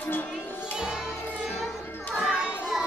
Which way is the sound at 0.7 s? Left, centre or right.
Centre.